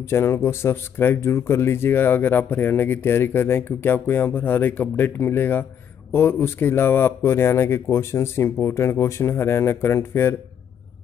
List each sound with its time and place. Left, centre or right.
0.0 s speech: left